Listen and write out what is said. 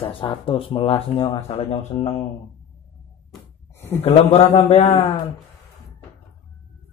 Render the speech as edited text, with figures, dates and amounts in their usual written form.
100 melas nyong, asale nyong seneng. Gelem ora sampean?